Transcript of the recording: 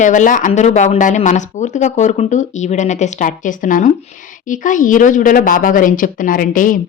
వల్ల అందరూ బాగుండాలని మనస్ఫూర్తిగా కోరుకుంటూ ఈ వీడియోనైతే స్టార్ట్ చేస్తున్నాను. ఇక ఈ రోజు వీడియోలో బాబాగారు ఏం చెప్తున్నారంటే,